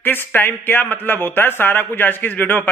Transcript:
किस टाइम क्या मतलब होता है, सारा कुछ आज की इस वीडियो में।